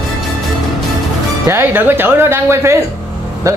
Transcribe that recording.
Chị đừng có chửi nó, đang quay phim.